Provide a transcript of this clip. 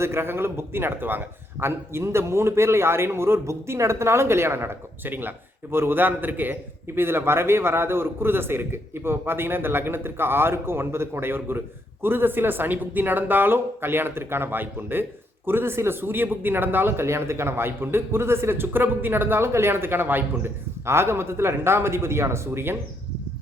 கிரகங்களும் புக்தி நடத்துவாங்க. இந்த 3 பேர்ல யாரேனும் ஒருவர் புக்தி நடத்தினாலும் கல்யாணம் நடக்கும். சரிங்களா? இப்போ ஒரு உதாரணத்திற்கு இப்போ இதில் வரவே வராத ஒரு குருதசை இருக்கு. இப்போ பார்த்தீங்கன்னா இந்த லக்னத்திற்கு 6க்கும் 9க்கும் உடைய ஒரு குரு, குருதசையில சனி புக்தி நடந்தாலும் கல்யாணத்திற்கான வாய்ப்புண்டு. குருதசையில சூரிய புக்தி நடந்தாலும் கல்யாணத்துக்கான வாய்ப்புண்டு. குருதசையில சுக்கிர புக்தி நடந்தாலும் கல்யாணத்துக்கான வாய்ப்புண்டு. ஆக மொத்தத்தில் ரெண்டாம் அதிபதியான சூரியன்